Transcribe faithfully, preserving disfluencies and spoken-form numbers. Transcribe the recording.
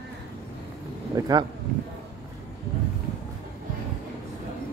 ไปครับ